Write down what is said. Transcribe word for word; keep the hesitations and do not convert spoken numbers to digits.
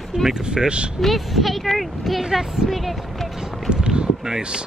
Make a fish? Miss Hager gave us Swedish fish. Nice.